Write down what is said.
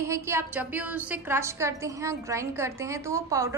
है कि आप जब भी उसे क्रश करते हैं, ग्राइंड करते हैं तो वो पाउडर।